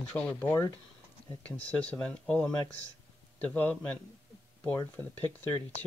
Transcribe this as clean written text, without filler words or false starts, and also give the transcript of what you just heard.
Controller board. It consists of an Olimex development board for the PIC32.